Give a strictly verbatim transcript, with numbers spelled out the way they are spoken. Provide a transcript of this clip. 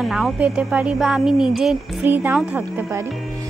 নাও পেতে পারি বা আমি নিজে ফ্রি নাও থাকতে পারি।